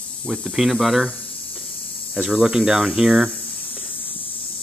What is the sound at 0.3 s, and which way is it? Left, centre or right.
Speech, centre.